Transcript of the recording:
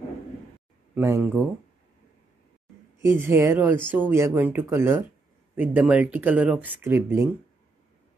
Mango. His hair also we are going to color with the multicolor of scribbling.